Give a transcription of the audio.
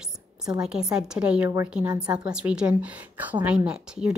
So like I said, today you're working on Southwest region climate. You're